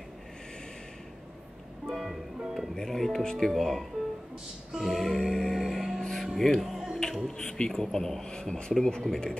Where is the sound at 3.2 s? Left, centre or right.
Left.